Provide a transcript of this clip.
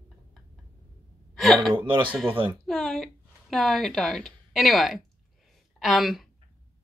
Not at all, not a single thing. No, no, don't. Anyway,